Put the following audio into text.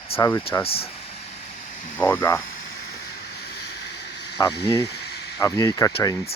Cały czas woda, a w niej kaczeńce.